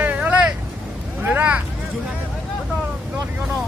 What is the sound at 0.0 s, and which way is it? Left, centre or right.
Vehicle, right.